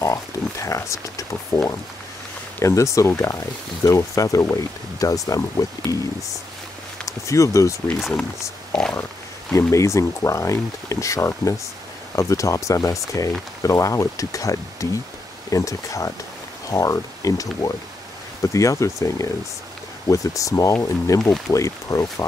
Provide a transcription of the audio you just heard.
Often tasked to perform. And this little guy, though a featherweight, does them with ease. A few of those reasons are the amazing grind and sharpness of the Tops MSK that allow it to cut deep and to cut hard into wood. But the other thing is, with its small and nimble blade profile,